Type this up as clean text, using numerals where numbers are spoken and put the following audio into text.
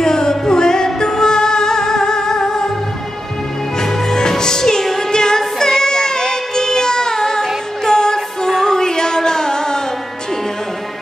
被单，想着生囝，阁需要人疼。